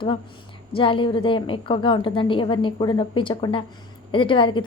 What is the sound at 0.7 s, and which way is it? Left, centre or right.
A woman's voice, left.